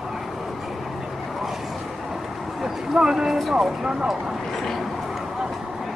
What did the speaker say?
No. I'm just saying.